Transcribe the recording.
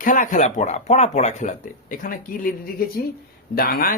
খেলা খেলা পড়া, পড়া পড়া খেলাতে। এখানে কি লিখেছি? ডাঙায়।